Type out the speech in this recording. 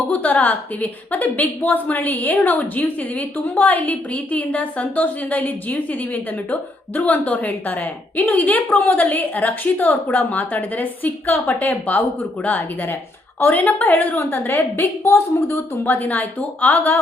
ಮಗು ತರ ಆಗ್ತೀವಿ. ಮತ್ತೆ ಬಿಗ್ ಬಾಸ್ ಮನೇಲಿ ಏನು ನಾವು ಜೀವಿಸಿದೀವಿ, ತುಂಬಾ ಇಲ್ಲಿ ಪ್ರೀತಿಯಿಂದ ಸಂತೋಷದಿಂದ ಇಲ್ಲಿ ಜೀವಿಸಿದೀವಿ ಅಂತ ಅಂದ್ಬಿಟ್ಟು ಧ್ರುವಂತ್ ಅವ್ರು ಹೇಳ್ತಾರೆ. ಇನ್ನು ಇದೇ ಪ್ರೋಮೋದಲ್ಲಿ ರಕ್ಷಿತಾ ಅವ್ರು ಕೂಡ ಮಾತಾಡಿದರೆ, ಸಿಕ್ಕಾಪಟ್ಟೆ ಭಾವುಕರು ಕೂಡ ಆಗಿದ್ದಾರೆ. ಅವ್ರೇನಪ್ಪ ಹೇಳಿದ್ರು ಅಂತಂದ್ರೆ, ಬಿಗ್ ಬಾಸ್ ಮುಗಿದು ತುಂಬಾ ದಿನ ಆಯ್ತು, ಆಗ.